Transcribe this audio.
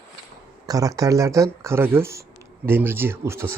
Karakterlerden Karagöz demirci ustası.